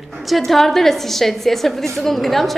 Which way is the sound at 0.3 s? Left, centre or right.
Centre.